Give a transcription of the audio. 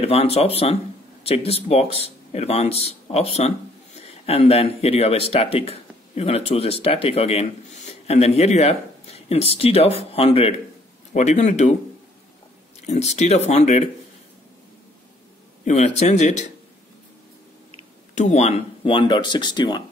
Advanced option, check this box, advanced option, and then here you have a static. You're going to choose a static again, and then here you have, instead of 100, what you're going to do, instead of 100, you're going to change it to 1.61.